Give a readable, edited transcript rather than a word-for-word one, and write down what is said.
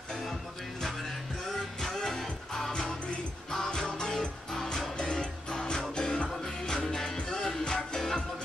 I'ma be living that good, good. I'ma be, I'ma be, I'ma be, I'ma be, I'ma be living that good life. I'ma be.